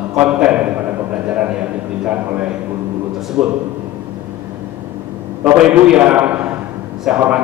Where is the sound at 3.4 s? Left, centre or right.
Centre.